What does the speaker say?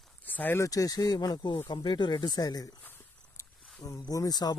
Soil వచ్చేసి మనకు complete red soil. ఇది భూమి సాబు.